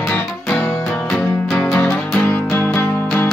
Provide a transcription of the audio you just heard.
(no speech)